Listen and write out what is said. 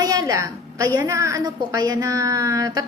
Kaya lang, kaya na ano po, kaya na.